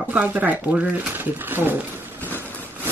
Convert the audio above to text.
I forgot that I ordered a coat.